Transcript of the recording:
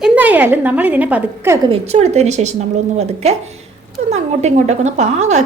എന്തായാലും നമ്മളിതിനെ പതുക്കെ ഒക്കെ വെച്ച് കൊടുത്തതിന് ശേഷം നമ്മളൊന്ന് പതുക്കെ ഒന്ന് അങ്ങോട്ടും ഇങ്ങോട്ടൊക്കെ ഒന്ന് പാകമാക്കി.